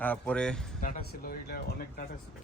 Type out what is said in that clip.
তারপরে ডাটা ছিল, এটা অনেক ডাটা ছিল।